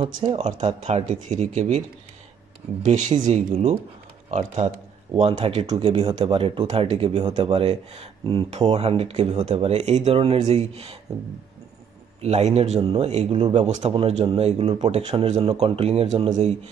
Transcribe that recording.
হচ্ছে, অর্থাৎ 33 কেবির বেশি যেইগুলো, অর্থাৎ 132 কেবি হতে পারে, 230 কেবি হতে পারে, 400 কেবি হতে পারে, এই ধরনের যেই লাইনের জন্য, এইগুলোর ব্যবস্থাপনার জন্য, এগুলোর প্রোটেকশনের জন্য, কন্ট্রোলিংয়ের জন্য যেই